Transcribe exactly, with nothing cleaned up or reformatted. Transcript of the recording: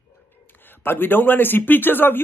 But we don't want to see pictures of you.